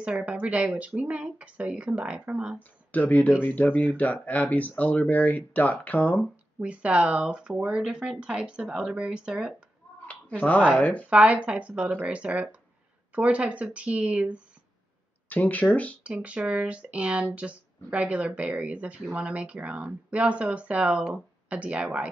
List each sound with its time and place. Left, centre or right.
0.0 s speech: centre
2.9 s speech: left
6.6 s speech: centre
10.0 s a sound: left
10.7 s speech: left
11.1 s speech: centre
15.2 s speech: left
16.0 s speech: centre